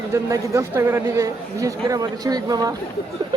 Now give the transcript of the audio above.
একজন নাকি 10টা করে নিবে, বিশেষ করে আমাদের শফিক মামা।